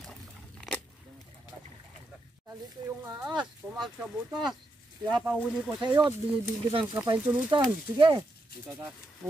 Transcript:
Nandito yung ahas, pumasok sa butas. Pinapahuli ko sa iyo at binibigyan ka pahintulutan. Sige. Dito ta.